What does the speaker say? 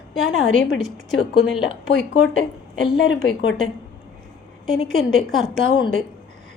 ഞാൻ ആരെയും പിടിച്ചു വെക്കുന്നില്ല. പൊയ്ക്കോട്ടെ, എല്ലാവരും പൊയ്ക്കോട്ടെ. എനിക്കെന്റെ കർത്താവുണ്ട്.